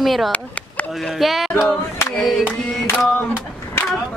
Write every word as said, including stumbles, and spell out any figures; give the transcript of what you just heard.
Middle. Okay. Yeah. Go.